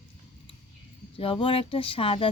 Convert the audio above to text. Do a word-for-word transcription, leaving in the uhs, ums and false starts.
জবর একটা স্বাদ।